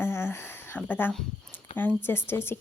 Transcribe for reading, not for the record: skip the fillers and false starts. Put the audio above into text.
അപ്പോൾ ദാ ഞാൻ ജസ്റ്റ്.